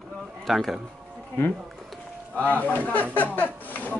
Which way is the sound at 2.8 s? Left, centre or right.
Left.